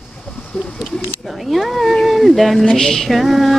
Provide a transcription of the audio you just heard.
So, ayan. Done na siya.